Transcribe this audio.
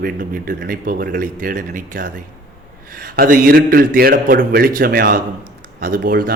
வேண்டும் என்று நினைப்பவர்களை தேட நினைக்காதே. அது இருட்டில் தேடப்படும் வெளிச்சமே ஆகும். அதுபோல்தான்.